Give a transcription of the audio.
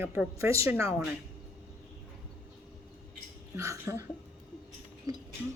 Professional này.